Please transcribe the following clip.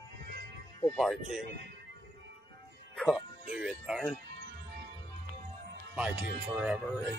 Au parking K281. My Team Forever.